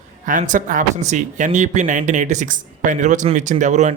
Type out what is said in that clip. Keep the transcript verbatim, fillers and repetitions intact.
Answer option C N E P nineteen eighty six పై నిర్వచనం ఇచ్చింది ఎవరు అంటే?